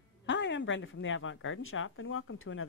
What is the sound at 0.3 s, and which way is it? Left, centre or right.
Speech, left.